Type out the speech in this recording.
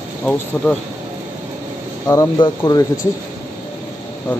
অবস্থাটা আরামদায়ক করে রেখেছি। আর